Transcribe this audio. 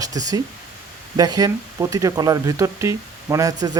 আসতেছি। দেখেন প্রতিটা কলার ভিতরটি মনে হচ্ছে যে।